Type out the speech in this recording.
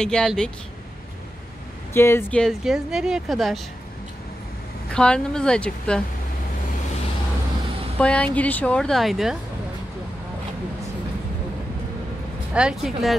Geldik. Gez gez gez nereye kadar? Karnımız acıktı. Bayan girişi oradaydı. Erkekler.